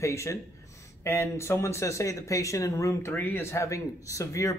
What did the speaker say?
Patient, and someone says, hey, the patient in room 3 is having severe